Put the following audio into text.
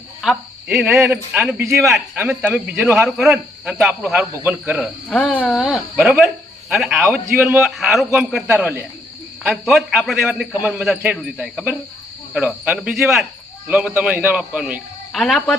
આપ. એ નહીં, અને બીજી વાત, અમે તમે બીજાનું સારું કરો ને અને તો આપણું સારું ભગવાન કરે. હા. બરોબર? અને આવું જ જીવનમાં સારું કામ કરતા રહો લ્યા, અને તો જ આપણે તે વાતની ખબર મજા ઠેઠ ઉધી થાય, ખબર? હેડો, અને બીજી વાત લો, હું તમને ઇનામ આપવાનું એક. આના.